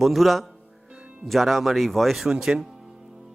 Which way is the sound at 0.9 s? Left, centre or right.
Right.